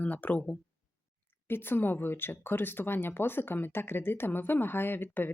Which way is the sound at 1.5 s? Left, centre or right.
Left.